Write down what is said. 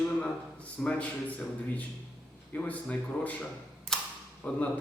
Щілина зменшується вдвічі. І ось найкоротша 1.